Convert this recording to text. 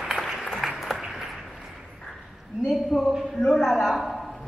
Nepo Lolala.